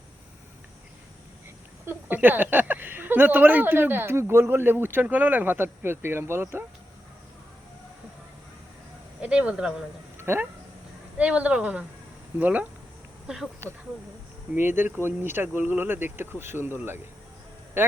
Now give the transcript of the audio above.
কথা। না, তোমার এই তুমি কথা হলো এটা। তুমি গোল গোল লেবু উচ্চারণ করলে বলে আমি হঠাৎ পেয়ে গেলাম, বলো তো। এটাই বলতে পারবো না। হ্যাঁ, এটাই বলতে পারবো না। বলো। কথা বলবো। মেয়েদের কোন জিনিসটা গোল গোল হলে দেখতে খুব সুন্দর লাগে?